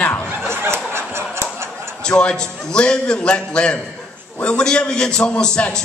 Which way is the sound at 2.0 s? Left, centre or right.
Centre.